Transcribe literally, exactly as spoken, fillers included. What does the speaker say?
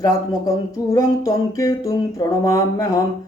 রুদ্রাত্মকং চূরং তং কেতুং প্রণমাম্যহম।